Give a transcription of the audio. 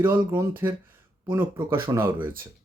বিরল গ্রন্থের পুনঃপ্রকাশনাও রয়েছে।